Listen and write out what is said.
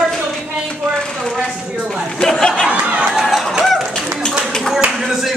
You'll be paying for it for the rest of your life. It's like divorce, you're gonna save.